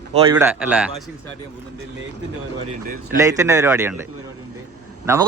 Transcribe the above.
ഓ, ഇവിടെ അല്ലേ? Washing start ചെയ്യാൻ പോകുന്നുണ്ട്. ലേത്തിന്റെ പരിപാടിയുണ്ട്. ലൈറ്റിന്റെ പരിപാടിയുണ്ട്. പരിപാടിയുണ്ട്. നമുക്ക്.